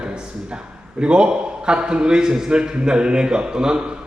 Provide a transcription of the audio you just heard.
되겠습니다. 그리고 같은 눈의 전신을 terminal leg 또는